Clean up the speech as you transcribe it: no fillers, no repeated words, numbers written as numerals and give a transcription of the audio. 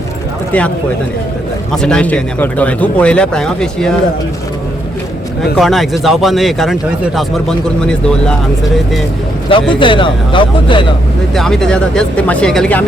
ते आतां पळयता न्ही, मातसो टायम दी न्ही आमकां. तूं पळयल्या प्रायमा फेशिया कळना, एक्झॅक्ट जावपा न्हय, कारण थंय ट्रान्सफॉर्मर बंद करून मनीस दवरला हांगसर ते. जावकूच जायना, जावकूच जायना. ते आमी तेजे आतां तेच ते मातशें हें केलें की आमी.